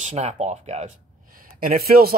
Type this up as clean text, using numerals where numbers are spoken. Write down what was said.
Snap off, guys. And it feels